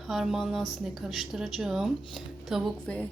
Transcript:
Harmanlansın diye karıştıracağım. Tavuk ve